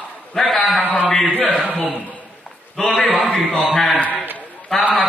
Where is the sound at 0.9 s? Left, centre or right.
Centre.